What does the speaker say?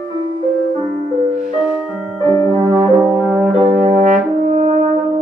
(no speech)